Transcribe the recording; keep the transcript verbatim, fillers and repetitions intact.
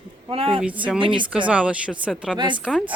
Вона, Дивіться, мені сказали, що це традесканція.